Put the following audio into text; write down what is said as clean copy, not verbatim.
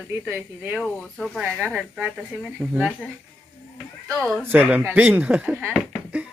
Caldito de fideo o sopa, agarra el plato así, mira, lo hace todo. Se lo empina. Ajá.